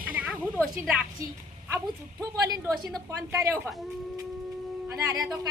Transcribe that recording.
અને આ હું ડોશીને રાખી, આ હું જુઠ્ઠું બોલીને ડોશીને ફોન કર્યો હોય અને અરે તો.